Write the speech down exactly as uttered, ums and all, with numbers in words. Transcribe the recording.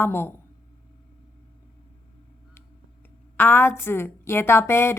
amo. Az ידבר.